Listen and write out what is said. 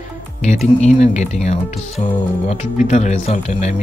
Getting in and getting out. So what would be the result? And I mean,